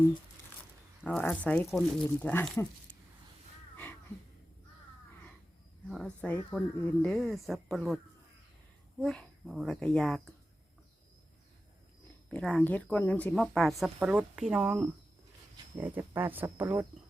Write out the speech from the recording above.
เราอาศัยคนอื่นจ้ะ เราอาศัยคนอื่นเด้อสับปะรด เว้ยเราอะไรก็อยาก ไปล้างเฮ็ดก่อนยังสิมาปาดสับปะรดพี่น้อง เดี๋ยวจะปาดสับปะรด